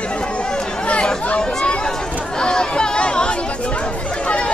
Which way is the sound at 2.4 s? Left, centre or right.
Left.